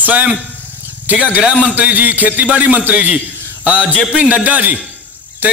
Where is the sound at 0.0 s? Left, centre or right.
Right.